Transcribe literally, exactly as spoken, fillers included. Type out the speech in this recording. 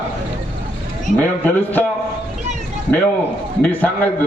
మేము గెలుస్తాం, మేము మీ సంగతి.